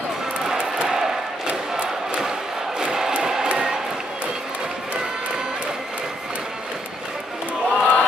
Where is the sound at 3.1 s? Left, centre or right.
Centre.